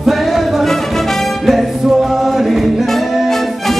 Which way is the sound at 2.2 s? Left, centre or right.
Centre.